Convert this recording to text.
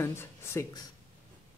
6.